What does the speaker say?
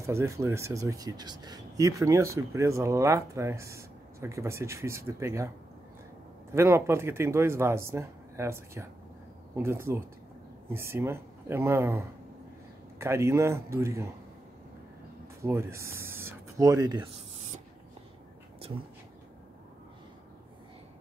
Fazer florescer as orquídeas. E para minha surpresa, lá atrás, só que vai ser difícil de pegar. Tá vendo uma planta que tem dois vasos, né? Essa aqui, ó. Um dentro do outro. Em cima é uma Carina Durigan. Flores. Flores. Então,